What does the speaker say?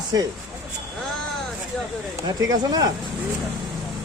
আছে। হ্যাঁ, ঠিক আছে না?